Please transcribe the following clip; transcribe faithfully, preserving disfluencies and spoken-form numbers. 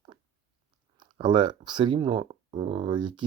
Але все рівно е, якісь.